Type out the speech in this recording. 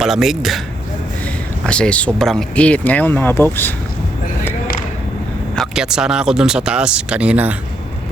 Palamig. Kasi sobrang init ngayon, mga folks. Akyat sana ako dun sa taas kanina.